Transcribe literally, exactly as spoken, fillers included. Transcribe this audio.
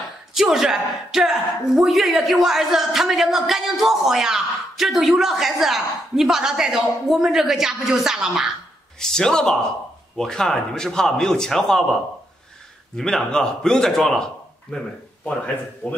就是这，我月月给我儿子，他们两个感情多好呀！这都有了孩子，你把他带走，我们这个家不就散了吗？行了吧，我看你们是怕没有钱花吧？你们两个不用再装了。妹妹，抱着孩子，我们。